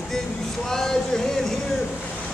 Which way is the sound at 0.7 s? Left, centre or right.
Centre.